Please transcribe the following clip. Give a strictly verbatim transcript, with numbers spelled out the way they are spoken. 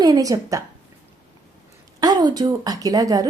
నేనే చెప్తా. ఆ రోజు అఖిల గారు.